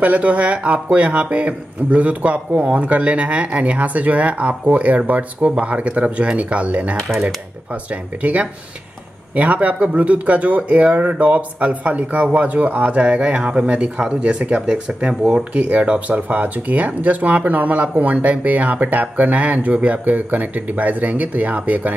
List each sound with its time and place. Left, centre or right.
0.0 s a man's voice: right